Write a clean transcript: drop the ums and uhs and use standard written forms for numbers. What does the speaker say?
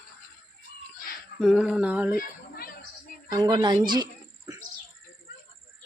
3 4 அங்கே ஒன்று 5.